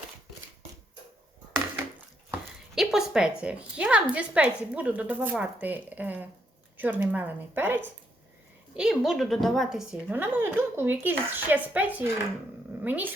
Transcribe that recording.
І по спеціях. Я зі спецій буду додавати чорний мелений перець і буду додавати сіль. Ну, на мою думку, якісь ще спеції мені.